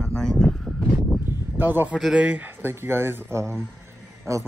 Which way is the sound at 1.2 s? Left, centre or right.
Right.